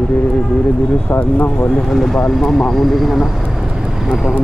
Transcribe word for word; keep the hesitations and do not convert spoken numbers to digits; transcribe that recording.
धीरे धीरे धीरे साधना होले होले बाल में मामूली है ना। तो।